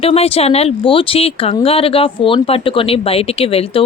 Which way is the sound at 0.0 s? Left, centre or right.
Left.